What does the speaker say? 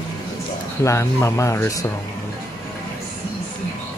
ร้านมาม่ารีสอร์ท